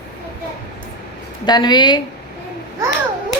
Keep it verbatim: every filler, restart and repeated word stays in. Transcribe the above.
Dhanvi.